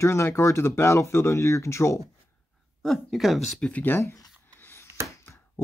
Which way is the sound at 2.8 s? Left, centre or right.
Centre.